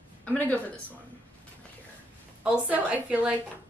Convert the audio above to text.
I'm gonna go for this one right here. Also, I feel like